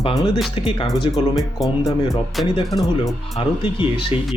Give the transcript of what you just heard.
বাংলাদেশ থেকে কাগজে কলমে কম দামে রপ্তানি দেখানো হলেও ভারতে গিয়ে সেই